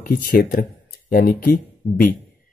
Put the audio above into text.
क्षेत्र यानी कि बी।